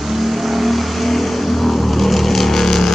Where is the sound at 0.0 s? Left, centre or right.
Centre.